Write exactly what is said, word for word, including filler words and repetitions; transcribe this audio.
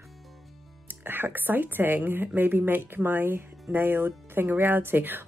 How exciting. Maybe make my nail thing a reality.